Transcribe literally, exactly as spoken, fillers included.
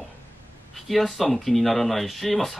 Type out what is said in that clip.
弾きやすさも気にならないし、まあ、